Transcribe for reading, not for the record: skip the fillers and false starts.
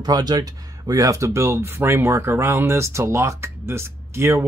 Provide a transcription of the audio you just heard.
Project, where you have to build framework around this to lock this gear.